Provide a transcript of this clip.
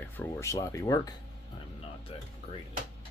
For sloppy work, I'm not that great at it.